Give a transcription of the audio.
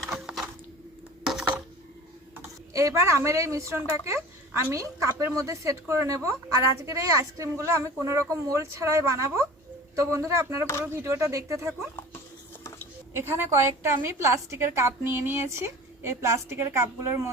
এইবার আমের এই মিশ্রণটাকে আমি কাপের মধ্যে সেট করে নেব। আর আজকের এই আইসক্রিমগুলো আমি কোনো রকম মোল্ড ছাড়াই বানাবো। তো বন্ধুরা, আপনারা পুরো ভিডিওটা দেখতে থাকুন। এখানে কয়েকটা আমি প্লাস্টিকের কাপ নিয়ে নিয়েছি। এই প্লাস্টিকের কাপগুলোর মধ্যে